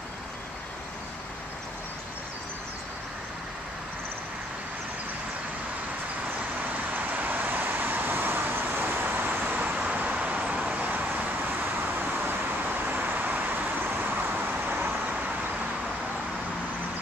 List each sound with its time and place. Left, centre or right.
6.9 s vehicle: right